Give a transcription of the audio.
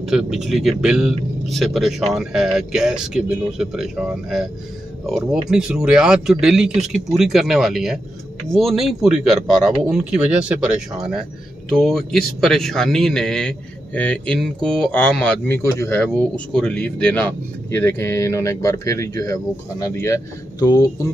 बिजली के बिल से परेशान है, गैस के बिलों से परेशान है और वो अपनी ज़रूरियात जो डेली की उसकी पूरी करने वाली हैं वो नहीं पूरी कर पा रहा, वो उनकी वजह से परेशान है। तो इस परेशानी ने इनको, आम आदमी को जो है वो उसको रिलीफ देना, ये देखें इन्होंने एक बार फिर जो है वो खाना दिया है, तो उन।